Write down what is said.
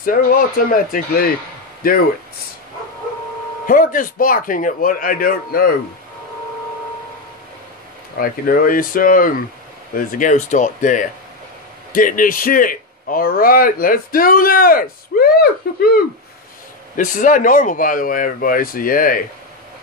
So automatically do it. Herc is barking at what I don't know. I can only assume there's a ghost out there. Getting this shit. Alright, let's do this! Woo! This is not normal, by the way, everybody, so yay.